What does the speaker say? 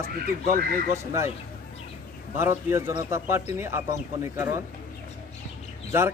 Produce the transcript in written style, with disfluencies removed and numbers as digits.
Rajnitik dol hwnwi gosinai Bharatiya Janata Party ni atongkoni karon jar.